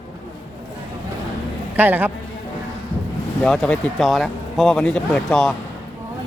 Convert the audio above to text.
ใกล้แล้วครับ เดี๋ยวจะไปติดจอแล้ว เพราะว่าวันนี้จะเปิดจอ